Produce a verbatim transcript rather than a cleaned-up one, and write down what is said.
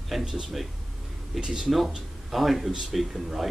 Enters me. It is not I who speak and write.